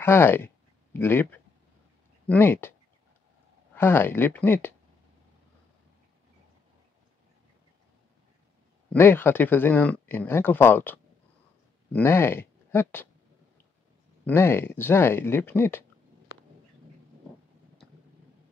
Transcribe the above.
Hij liep niet. Hij liep niet. Negatieve zinnen in enkelvoud. Nee, het. Nee, zij liep niet.